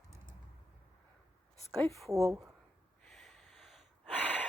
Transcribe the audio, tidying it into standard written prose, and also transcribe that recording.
Skyfall.